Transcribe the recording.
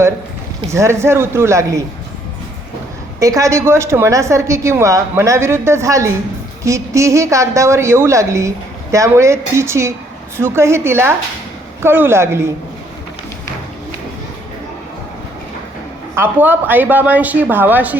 झरझर उतरू लागली. एखादी गोष्ट मनासारखी किंवा मनाविरुद्ध झाली की तीही कागदावर येऊ लागली. त्यामुळे तिची चूकही तिला कळू लागली. आपोआप आईबाबांशी, भावाशी.